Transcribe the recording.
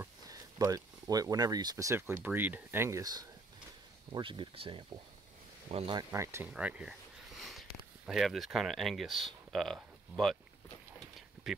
But whenever you specifically breed Angus, where's a good example? Well, 19 right here. They have this kind of Angus butt. People